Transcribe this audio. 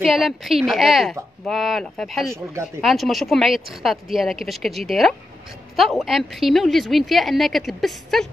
فيها l'imprimé. Voilà، فبحال ها أنتم شوفوا معايا التخطاط ديالها كيفاش كتجي دايرة، خطه و imprimé، واللي زوين فيها انها كتلبس حتى.